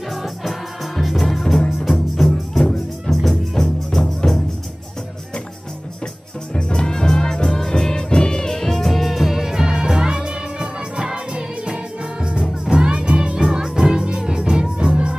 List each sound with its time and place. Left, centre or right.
0.1 s music: centre
1.5 s music: left
1.9 s music: centre
6.5 s music: left; by 13.4 s right
13.4 s music: right